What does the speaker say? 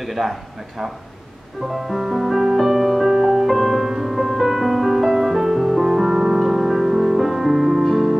ก็ได้นะครับ